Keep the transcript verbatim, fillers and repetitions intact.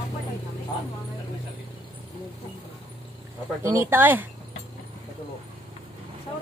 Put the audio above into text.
Inita eh.